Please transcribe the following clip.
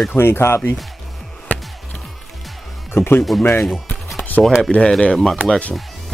Clean copy, complete with manual. So happy to have that in my collection.